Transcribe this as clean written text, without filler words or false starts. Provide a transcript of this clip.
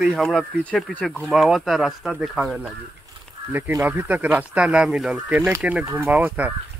हमरा पीछे पीछे घुमावता रास्ता दिखावे लगी, लेकिन अभी तक रास्ता ना मिलल। केने केने घुमावता।